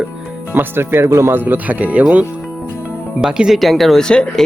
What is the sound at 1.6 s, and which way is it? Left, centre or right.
Speech, right.